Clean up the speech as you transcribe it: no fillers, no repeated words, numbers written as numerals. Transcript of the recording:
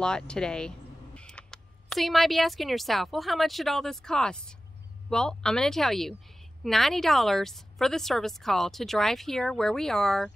Lot today. So you might be asking yourself, well, how much did all this cost? Well, I'm going to tell you, $90 for the service call to drive here where we are.